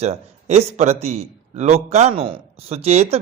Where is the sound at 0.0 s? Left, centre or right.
Right.